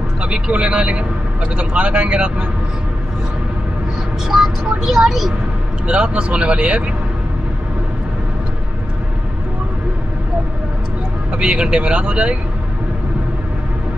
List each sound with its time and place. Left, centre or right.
0.2 s speech: right
4.3 s speech: centre
5.9 s speech: right
11.3 s speech: centre